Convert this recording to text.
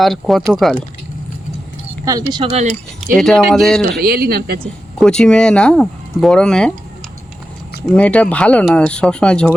আর কতকাল? কালকে সকালে। এটা আমাদের এলিনার কাছে। কচি মেয়ে না, বড় মেয়ে। মেয়েটা ভালো না, সবসময় ঝগড়া।